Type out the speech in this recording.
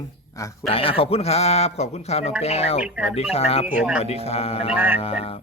อ่ะไหนอ่ะขอบคุณครับ ขอบคุณครับน้องแต้วสวัสดีครับผมสวัสดีครับ